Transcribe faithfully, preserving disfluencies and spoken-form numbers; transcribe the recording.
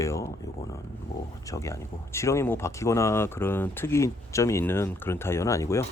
요거는 뭐 저게 아니고 지렁이 뭐 박히거나 그런 특이점이 있는 그런 타이어는 아니고요.